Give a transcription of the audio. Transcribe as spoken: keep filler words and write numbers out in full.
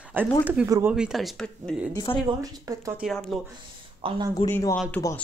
Hai molta più probabilità rispetto, di fare gol rispetto a tirarlo all'angolino alto basso.